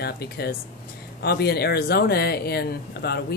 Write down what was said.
Because I'll be in Arizona in about a week.